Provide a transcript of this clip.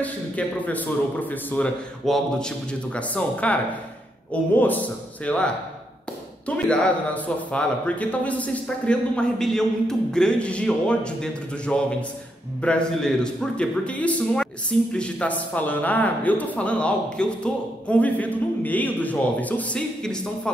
Assistindo que é professor ou professora ou algo do tipo de educação, cara, ou moça, sei lá, tome cuidado na sua fala, porque talvez você está criando uma rebelião muito grande de ódio dentro dos jovens brasileiros. Por quê? Porque isso não é simples de estar se falando, ah, eu tô falando algo que eu tô convivendo no meio dos jovens, eu sei o que eles estão falando.